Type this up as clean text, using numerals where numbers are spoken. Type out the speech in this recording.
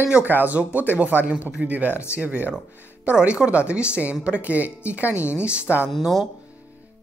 Nel mio caso potevo farli un po' più diversi, è vero, però ricordatevi sempre che i canini stanno